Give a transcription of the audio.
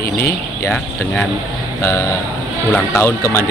Ini ya dengan ulang tahun kemandirian.